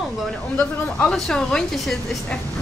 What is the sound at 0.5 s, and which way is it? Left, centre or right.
A woman's voice, centre.